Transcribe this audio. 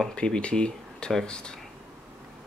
PPT text.